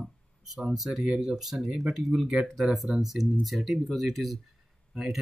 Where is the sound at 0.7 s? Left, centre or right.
Centre.